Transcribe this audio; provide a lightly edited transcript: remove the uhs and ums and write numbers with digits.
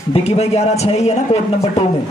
विकी भाई 11-6 ही है ना कोर्ट नंबर 2 में।